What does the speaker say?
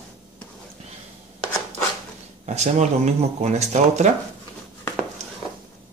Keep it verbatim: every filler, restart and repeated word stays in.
Hacemos lo mismo con esta otra.